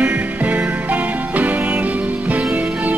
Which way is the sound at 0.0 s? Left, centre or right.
Right.